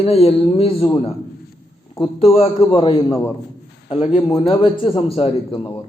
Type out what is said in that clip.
യൽമിസൂന, കുത്തുവാക്ക് പറയുന്നവർ അല്ലെങ്കിൽ മുനവെച്ച് സംസാരിക്കുന്നവർ.